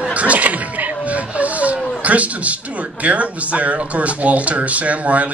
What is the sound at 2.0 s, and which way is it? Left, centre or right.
A man's voice, right.